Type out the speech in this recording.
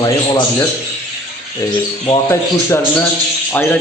Olabilir. Muhabbet kuşlarını ayıracak.